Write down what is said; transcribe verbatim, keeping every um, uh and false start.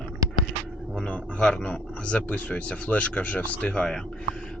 Воно гарно записується, флешка вже встигає.